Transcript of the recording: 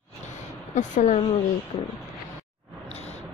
Assalamu alaikum.